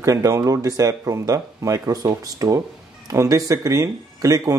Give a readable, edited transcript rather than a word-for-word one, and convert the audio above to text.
You can download this app from the Microsoft Store. On this screen, click on